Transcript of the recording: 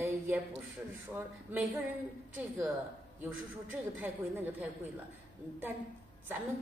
也不是说每个人这个有时候说这个太贵，那个太贵了，但咱们。